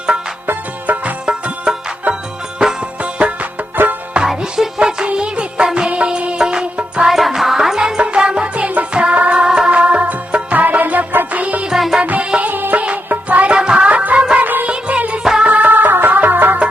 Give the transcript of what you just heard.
పరిశుద్ధ జీవితమే పరమానందము తెలుసా? పరలోక జీవనమే పరమార్థమని తెలుసా?